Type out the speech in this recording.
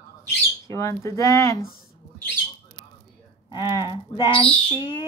She want to dance. Ah, dancing.